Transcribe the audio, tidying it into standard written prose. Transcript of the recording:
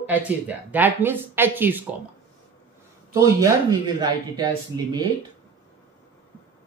H is there. That means h is common. So here we will write it as limit.